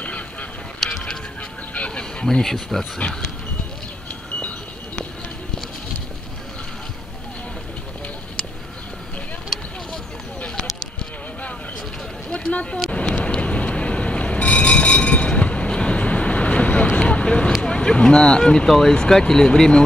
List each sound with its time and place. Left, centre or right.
0.0 s goose: left
0.8 s music: centre
1.7 s a sound: left
2.4 s speech: centre
3.0 s speech: left
12.3 s a sound: left
13.0 s vehicle: centre